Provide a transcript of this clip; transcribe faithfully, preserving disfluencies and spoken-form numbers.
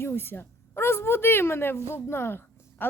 Розбуди мене в Лубнах.